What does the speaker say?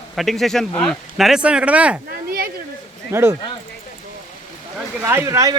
Cutting session. Naresh స్వామి ఎక్కడవే? నడు. రాయి.